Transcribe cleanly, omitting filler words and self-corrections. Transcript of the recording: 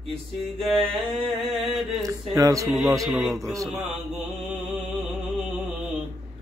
किसी गैर से या रसूलुल्लाह सल्लल्लाहु अलैहि वसल्लम। मांगूं।